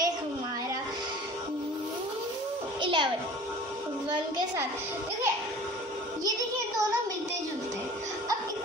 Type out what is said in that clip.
हमारा 11 1 के साथ। देखिए ये देखिए दोनों मिलते जुलते हैं। अब।